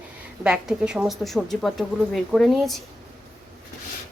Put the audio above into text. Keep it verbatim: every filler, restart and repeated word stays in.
Bag থেকে সমস্ত সবজিপত্রগুলো বের করে নিয়েছি।